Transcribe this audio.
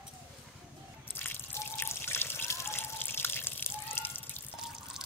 (no speech)